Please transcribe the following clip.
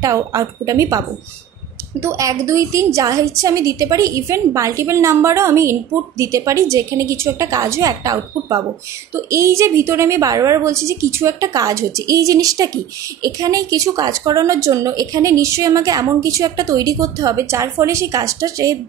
Output আমি পাবো। তো 1, 2, 3 যা ইচ্ছে আমি দিতে পারি, ইভেন মাল্টিপল নাম্বারও আমি ইনপুট দিতে পারি, যেখানে কিছু একটা কাজ হয়ে একটা আউটপুট পাবো। তো এই যে ভিতরে আমি বারবার বলছি যে কিছু একটা কাজ হচ্ছে, এই জিনিসটা কি? এখানে কিছু কাজ করানোর জন্য এখানে নিশ্চয়ই আমাকে এমন কিছু একটা তৈরি করতে হবে যার ফলে সেই কাজটা সে